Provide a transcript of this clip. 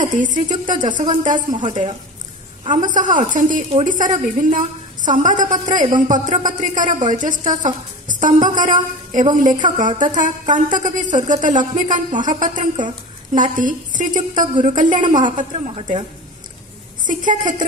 ଶ୍ରୀଯୁକ୍ତ ଯଶୋବନ୍ତ ଦାସ ମହୋଦୟ। ଆମ ସହ ଅଛନ୍ତି ଓଡ଼ିଶାର ବିଭିନ୍ନ ସମ୍ବାଦପତ୍ର ଏବଂ ପତ୍ରପତ୍ରିକାର ବୟୋଜ୍ୟେଷ୍ଠ ସ୍ତମ୍ଭକାର ଏବଂ ଲେଖକ ତଥା କାନ୍ତକବି ସ୍ୱର୍ଗତ ଲକ୍ଷ୍ମୀକାନ୍ତ ମହାପାତ୍ରଙ୍କ ନାତି ଶ୍ରୀଯୁକ୍ତ ଗୁରୁକଲ୍ୟାଣ ମହାପାତ୍ର ମହୋଦୟ। ଶିକ୍ଷା କ୍ଷେତ୍ର।